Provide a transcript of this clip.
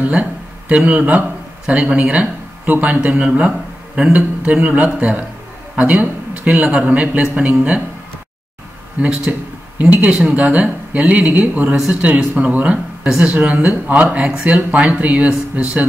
Terminal black select பண்ணிக்கிறேன். 2 point terminal black, 2 terminal black தேவை. அதையும் ஸ்க்ரீனில் காட்டுற மாதிரி ப்ளேஸ் பண்ணிக்கங்க. நெக்ஸ்ட்டு இண்டிகேஷனுக்காக எல்இடிக்கு ஒரு ரெசிஸ்டர் யூஸ் பண்ண போகிறேன். ரெசிஸ்டர் வந்து R axial 0.3 US resistor.